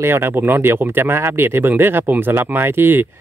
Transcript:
แล้วนะครับผมเนาะเดี๋ยวผมจะมาอัปเดตให้เบิ่งเด้อครับผมสำหรับไม้ที่